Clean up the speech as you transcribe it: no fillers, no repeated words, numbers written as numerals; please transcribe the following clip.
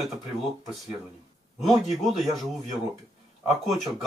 Это привело к преследованиям. Многие годы я живу в Европе. Окончил.